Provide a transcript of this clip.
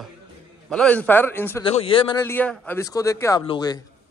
मतलब इंस्पायर देखो ये मैंने लिया, अब इसको देख के आप लोगे।